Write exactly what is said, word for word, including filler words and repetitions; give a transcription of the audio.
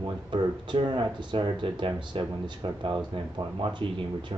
Once per turn at the start of the damage step, when this card battles an opponent monster, you can return.